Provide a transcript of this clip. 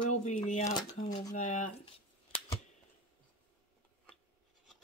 Will be the outcome of that.